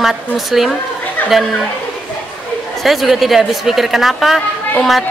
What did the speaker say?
Umat Muslim, dan saya juga tidak habis pikir kenapa umat